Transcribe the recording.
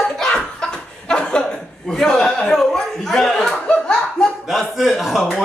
Yo, what? You got it. That's it. I won.